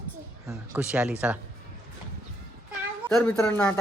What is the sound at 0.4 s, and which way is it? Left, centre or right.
Speech, centre.